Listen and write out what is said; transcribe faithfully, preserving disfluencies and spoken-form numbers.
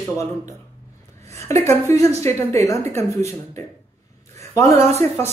వాళ్ళు ఉంటారు. అంటే కన్ఫ్యూజన్ స్టేట్ అంటే ఎలాంటి కన్ఫ్యూజన్ అంటే వాళ్ళు రాసే ఫస్ట్.